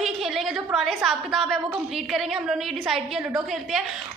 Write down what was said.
ही खेलेंगे, जो पुराने हिसाब किताब है वो कंप्लीट करेंगे। हम लोगों ने ये डिसाइड किया लूडो खेलते हैं।